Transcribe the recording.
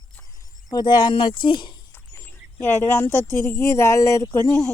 ఉదయాన్నే వచ్చి అడవంతా తిరిగి రాళ్ళు ఏరుకొని.